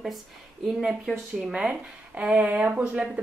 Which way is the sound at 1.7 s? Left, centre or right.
Right.